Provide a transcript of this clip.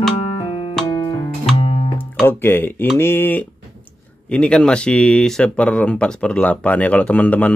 Oke, ini kan masih 1/4 1/8 ya. Kalau teman-teman